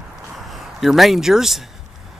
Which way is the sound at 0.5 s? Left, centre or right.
Centre.